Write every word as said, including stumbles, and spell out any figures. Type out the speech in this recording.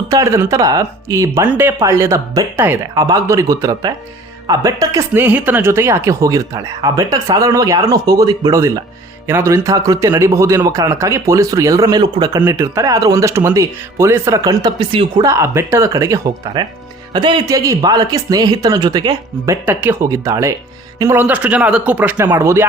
ಸುತ್ತಾಡಿದ ನಂತರ ಈ ಬಂಡೆಪಾಳ್ಯದ ಬೆಟ್ಟ ಇದೆ, ಆ ಭಾಗದವ್ರಿಗೆ ಗೊತ್ತಿರುತ್ತೆ. ಆ ಬೆಟ್ಟಕ್ಕೆ ಸ್ನೇಹಿತನ ಜೊತೆಗೆ ಆಕೆ ಹೋಗಿರ್ತಾಳೆ. ಆ ಬೆಟ್ಟಕ್ಕೆ ಸಾಧಾರಣವಾಗಿ ಯಾರನ್ನೂ ಹೋಗೋದಿಕ್ಕೆ ಬಿಡೋದಿಲ್ಲ. ಏನಾದರೂ ಇಂತಹ ಕೃತ್ಯ ನಡಿಬಹುದು ಎನ್ನುವ ಕಾರಣಕ್ಕಾಗಿ ಪೊಲೀಸರು ಎಲ್ಲರ ಮೇಲೂ ಕೂಡ ಕಣ್ಣಿಟ್ಟಿರ್ತಾರೆ. ಆದರೆ ಒಂದಷ್ಟು ಮಂದಿ ಪೊಲೀಸರ ಕಣ್ತಪ್ಪಿಸಿಯೂ ಕೂಡ ಆ ಬೆಟ್ಟದ ಕಡೆಗೆ ಹೋಗ್ತಾರೆ. ಅದೇ ರೀತಿಯಾಗಿ ಈ ಬಾಲಕಿ ಸ್ನೇಹಿತನ ಜೊತೆಗೆ ಬೆಟ್ಟಕ್ಕೆ ಹೋಗಿದ್ದಾಳೆ. ನಿಮ್ಮಲ್ಲಿ ಒಂದಷ್ಟು ಜನ ಅದಕ್ಕೂ ಪ್ರಶ್ನೆ ಮಾಡ್ಬೋದು.